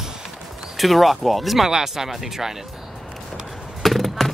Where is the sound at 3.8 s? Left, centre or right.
Centre.